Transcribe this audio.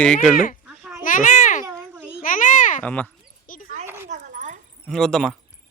ఈకళ్ళు అమ్మా వద్దమ్మా.